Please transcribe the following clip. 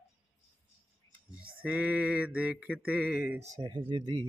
जिसे देखते सहज।